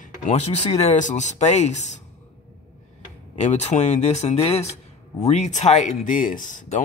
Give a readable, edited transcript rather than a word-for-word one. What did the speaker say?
Once you see there's some space in between this and this, retighten this.